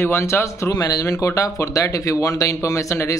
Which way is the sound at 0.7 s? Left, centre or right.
Left.